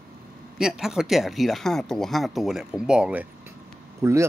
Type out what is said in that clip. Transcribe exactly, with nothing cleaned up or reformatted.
เนี่ยถ้าเขาแจกทีละห้าตัวห้าตัวเนี่ย ผมบอกเลย คุณเลือก